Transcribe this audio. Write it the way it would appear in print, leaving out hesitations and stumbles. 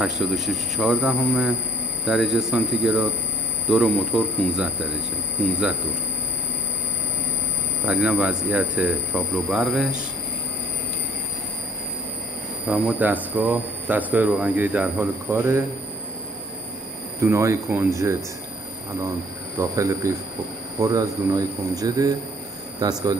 86.4 درجه سانتیگراد، دور موتور 15 درجه، 15 دور. بعد اینم وضعیت تابلو برقش. و ما دستگاه روغنگیری در حال کاره. دونه های کنجد الان داخل قیف پر از دونه های کنجده. دستگاه.